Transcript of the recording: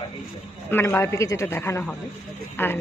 মানে বায়োপিকে যেটা দেখানো হবে। অ্যান্ড।